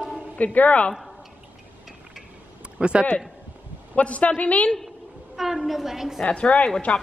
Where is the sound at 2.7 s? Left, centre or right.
Right.